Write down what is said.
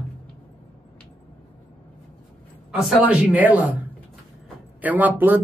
A selaginela é uma planta